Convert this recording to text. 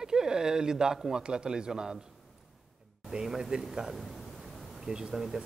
É que é lidar com um atleta lesionado? É bem mais delicado, porque justamente.